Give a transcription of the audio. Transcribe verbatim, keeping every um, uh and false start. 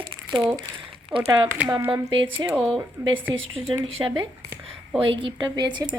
তো ওটা মাম্মাম পেয়েছে, ও বেস্ট স্টুডেন্ট হিসাবে ও এই গিফটটা পেয়েছে।